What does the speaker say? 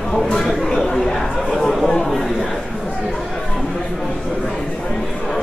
What was the reaction, the local reaction?